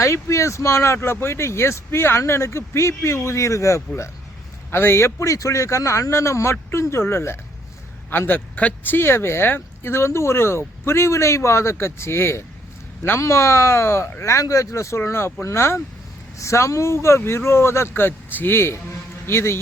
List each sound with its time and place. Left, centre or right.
0.0 s speech: left
8.5 s speech: left
9.0 s speech: left